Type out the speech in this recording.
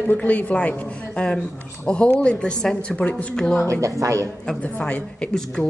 It would leave like a hole in the centre, but it was glowing. In the fire. Of the fire. It was glowing.